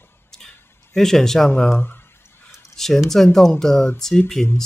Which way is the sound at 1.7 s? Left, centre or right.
Left.